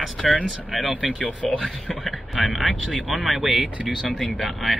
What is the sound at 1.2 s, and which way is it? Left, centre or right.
Speech, left.